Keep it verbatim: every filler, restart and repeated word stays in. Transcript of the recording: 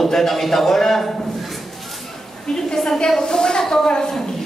¿Usted también está buena? Mire usted, Santiago, qué buena toda la familia.